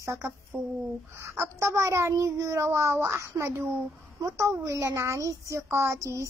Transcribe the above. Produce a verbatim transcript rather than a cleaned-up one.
فكفه. الطبراني روى وأحمد مطولا عن الثقات.